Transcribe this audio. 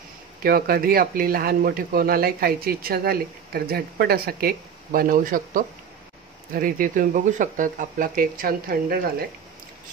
किंवा कधी आपली लहान मोठी कोणालाही खायची इच्छा झाली तर झटपट असा केक बनवू शकतो. तर इथे तुम्ही बघू शकतात आपला केक छान थंड झाला आहे.